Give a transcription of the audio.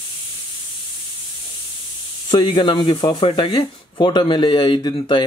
So ಈಗ ನಮಗೆ perfect ಆಗಿ ಫೋಟೋ ಮೇಲೆ ಇದ್ದಂಥ.